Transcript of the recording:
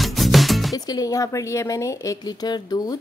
इसके लिए यहाँ पर लिया मैंने 1 लीटर दूध।